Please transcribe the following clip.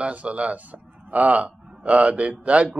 Alas, alas. That